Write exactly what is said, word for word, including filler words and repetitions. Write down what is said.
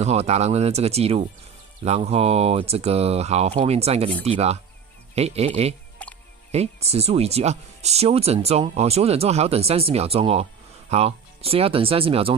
然后打狼人的这个记录，然后这个好，后面占一个领地吧。哎哎哎哎，此处以及啊，休整中哦，休整中还要等三十秒钟哦。好，所以要等三十秒钟。